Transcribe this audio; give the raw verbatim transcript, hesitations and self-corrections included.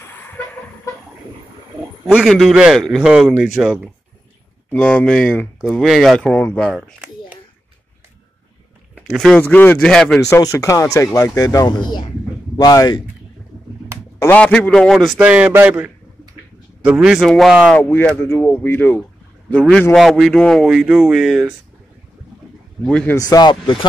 We can do that and hugging each other. You know what I mean? 'Cause we ain't got coronavirus. Yeah. It feels good to have a social contact like that, don't it? Yeah. Like, a lot of people don't understand, baby, the reason why we have to do what we do. The reason why we doing what we do is we can stop the